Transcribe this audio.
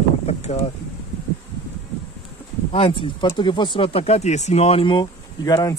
Attaccati. Anzi, il fatto che fossero attaccati è sinonimo di garanzia.